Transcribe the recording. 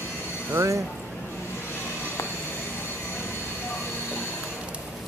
Really?